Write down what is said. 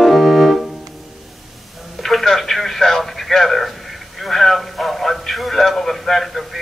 Put those two sounds together, you have a two-level effect of being.